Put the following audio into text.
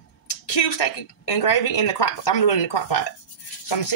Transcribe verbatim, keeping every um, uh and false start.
Cube steak and gravy in the crock. I'm doing it in the crock pot. So I'm gonna